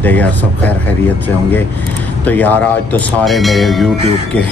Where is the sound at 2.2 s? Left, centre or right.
Centre.